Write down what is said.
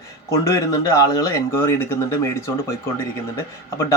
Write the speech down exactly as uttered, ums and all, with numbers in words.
കൊണ്ടുവരുന്നുണ്ട്. ആളുകൾ എൻക്വയറി എടുക്കുന്നുണ്ട്, മേടിച്ചുകൊണ്ട് പോയിക്കൊണ്ടിരിക്കുന്നുണ്ട്. അപ്പോൾ.